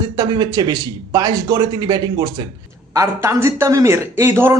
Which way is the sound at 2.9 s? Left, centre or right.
Right.